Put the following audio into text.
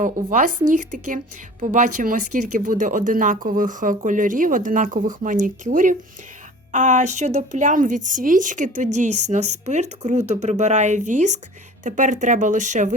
У вас нігтики. Побачимо, скільки буде одинакових кольорів, одинакових манікюрів. А щодо плям від свічки, то дійсно спирт круто прибирає віск. Тепер треба лише